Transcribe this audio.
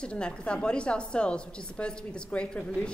In that, because Our Bodies Ourselves, which is supposed to be this great revolution.